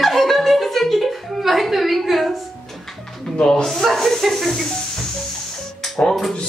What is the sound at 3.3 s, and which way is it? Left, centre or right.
Music, centre.